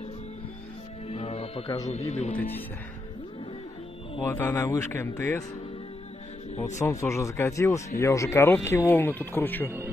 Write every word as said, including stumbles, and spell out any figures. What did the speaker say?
Покажу виды вот эти все. Вот она, вышка эм тэ эс. Вот солнце уже закатилось. Я уже короткие волны тут кручу.